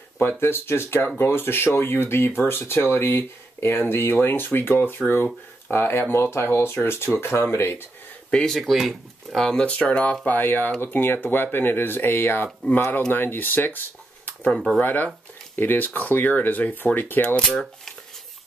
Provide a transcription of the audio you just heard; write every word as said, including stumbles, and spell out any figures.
But this just goes to show you the versatility and the lengths we go through uh, at Multiholsters to accommodate. Basically, um, let's start off by uh, looking at the weapon. It is a uh, Model ninety-six from Beretta. It is clear. It is a forty caliber.